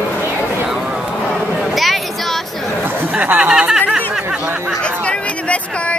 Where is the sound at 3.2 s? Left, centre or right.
Right.